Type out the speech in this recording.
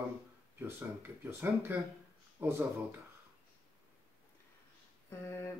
Piosenkę. Piosenkę o zawodach.